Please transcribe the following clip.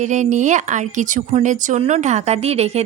নিয়ে আর কিছুক্ষণের জন্য ঢাকা দিয়ে রেখে।